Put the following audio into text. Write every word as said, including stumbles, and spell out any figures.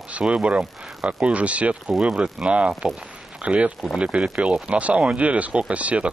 С выбором, какую же сетку выбрать на пол в клетку для перепелов. На самом деле, сколько сеток